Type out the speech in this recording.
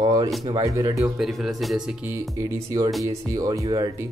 और इसमें wide variety of peripherals है जैसे कि ADC और DAC और UART।